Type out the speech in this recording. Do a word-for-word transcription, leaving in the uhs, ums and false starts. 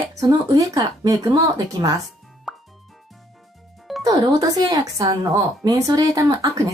その上からメイクもできます。と、ロート製薬さんのメンソレータムアクネ。